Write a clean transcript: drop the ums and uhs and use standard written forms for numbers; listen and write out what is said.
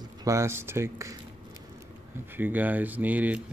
Plastic, if you guys need it.